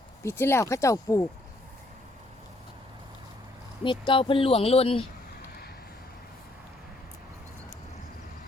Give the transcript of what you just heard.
ปีที่แล้วเขาเจ้าปลูก เม็ดเก่าเพิ่นหลวงหล่น